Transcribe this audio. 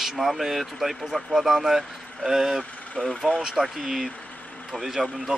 Mamy tutaj pozakładane wąż taki, powiedziałbym, do